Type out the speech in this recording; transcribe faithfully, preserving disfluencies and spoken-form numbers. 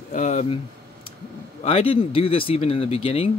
Um, I didn't do this even in the beginning.